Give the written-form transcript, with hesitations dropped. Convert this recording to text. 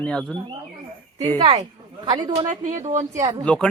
आणि अजून तीन काय खाली दोन आहेत नाही, दोन चार. लोखंड.